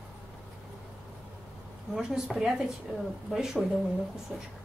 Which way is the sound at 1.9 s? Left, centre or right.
Centre.